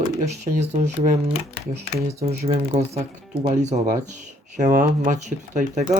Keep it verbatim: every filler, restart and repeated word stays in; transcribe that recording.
Jeszcze nie zdążyłem, jeszcze nie zdążyłem go zaktualizować. Siema, macie tutaj tego?